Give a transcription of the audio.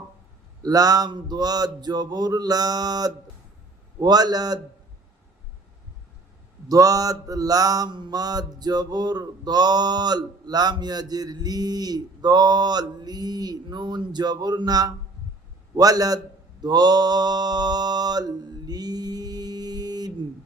লাম দোয়াদ জবর লাদ, ওয়ালাদ। দোয়াদ লাম মাদ জবর দল, লাম ইয়াজের লি, দল লি, নুন জবর না, ওয়ালাদ দলিন।